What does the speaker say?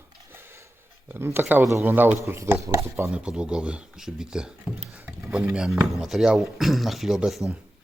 No tak samo to wyglądało, tylko że tutaj jest po prostu panel podłogowy przybity, bo nie miałem innego materiału na chwilę obecną.